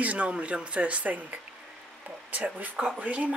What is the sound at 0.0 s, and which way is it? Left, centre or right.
Speech, right.